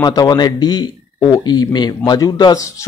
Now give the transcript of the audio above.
तवानाई DOE में मौजूदा।